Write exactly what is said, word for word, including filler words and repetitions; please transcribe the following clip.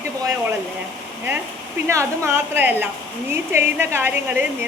പോയ ഓളല്ലേ? ഏ പിന്നെ അത് മാത്രമല്ല, നീ ചെയ്യുന്ന കാര്യങ്ങൾ.